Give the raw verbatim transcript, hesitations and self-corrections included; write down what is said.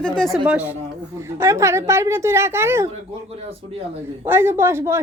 বস। আরে পারবি না তুই, রাখ। আরে গোল করে ছড়িয়ে লাগবে। ওই যে বস বস।